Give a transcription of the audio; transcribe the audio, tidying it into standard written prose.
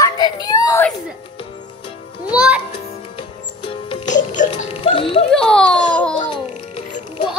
On the news! What? Yo!